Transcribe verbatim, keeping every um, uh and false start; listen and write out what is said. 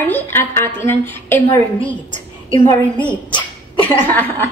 At atin ang i-marinate. I-marinate.